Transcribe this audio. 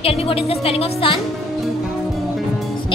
Tell me what is the spelling of sun?